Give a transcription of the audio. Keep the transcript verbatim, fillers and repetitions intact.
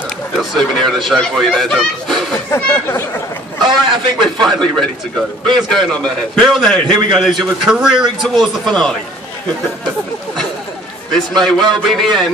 Little souvenir of the show for you there, John. All right, I think we're finally ready to go. Beer's going on the head. Beer on the head. Here we go, ladies and gentlemen, careering towards the finale. This may well be the end.